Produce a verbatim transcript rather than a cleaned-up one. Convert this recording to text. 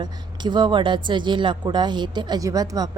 किंवा वडाचं जे लाकूड आहे ते अजिबात वापर.